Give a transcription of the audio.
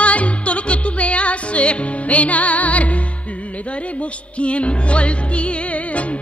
Lo que tú me haces penar. Le daremos tiempo al tiempo.